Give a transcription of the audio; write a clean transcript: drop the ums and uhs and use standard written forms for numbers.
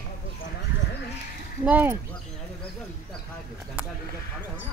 नहीं।